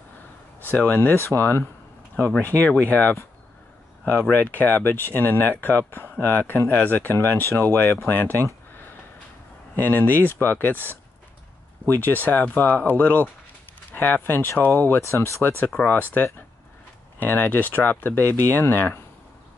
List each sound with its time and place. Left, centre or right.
0.6 s speech: left
1.1 s speech: left
2.4 s speech: left
9.8 s speech: left
15.0 s speech: left
15.4 s speech: left